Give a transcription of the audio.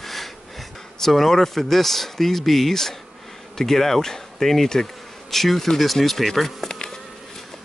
So in order for these bees to get out, they need to chew through this newspaper.